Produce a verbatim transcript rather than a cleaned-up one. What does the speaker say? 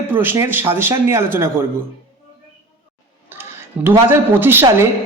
প্রশ্নের সাজেশান নিয়ে আলোচনা করব। দু হাজার পঁচিশ সালে।